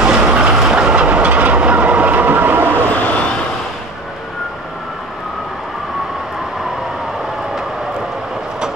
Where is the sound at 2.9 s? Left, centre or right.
Left.